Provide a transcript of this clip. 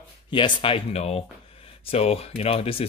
Yes, I know. So, you know, this is